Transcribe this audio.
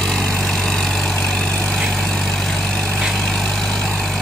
(no speech)